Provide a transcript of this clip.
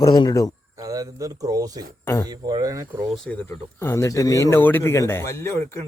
ഇടും. അതായത് ഇതൊരു ക്രോസ് ചെയ്യും, ഈ പുഴനെ ക്രോസ് ചെയ്തിട്ടിടും. എന്നിട്ട് മീനിനെ ഓടിപ്പിക്കണ്ടേ? വലിയ ഒഴുക്കുണ്ട്.